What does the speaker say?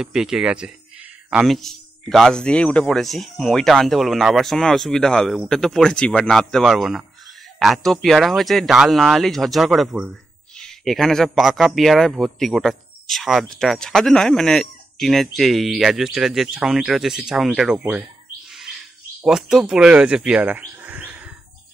পেকে গেছে। আমি গাছ দিয়েই উঠে পড়েছি, মইটা আনতে বলবো না, আবার সময় অসুবিধা হবে। উঠে তো পড়েছি, বাট নামতে পারবো না। এত পেয়ারা হয়েছে, ডাল না আনলেই ঝরঝর করে পড়বে। এখানে সব পাকা পেয়ারায় ভর্তি গোটা ছাদটা, ছাদ নয় মানে টিনের যে অ্যাজবেস্টারের যে ছাউনিটা রয়েছে সেই ছাউনিটার ওপরে কত পড়ে রয়েছে পেয়ারা।